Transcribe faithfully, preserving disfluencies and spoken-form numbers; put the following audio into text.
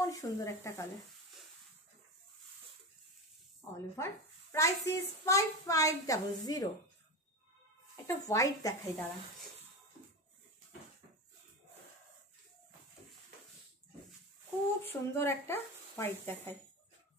সুন্দর একটা colour all over. Price is five five double zero. একটা হোয়াইট দেখাই, দাঁড়া, খুব সুন্দর একটা হোয়াইট দেখাই।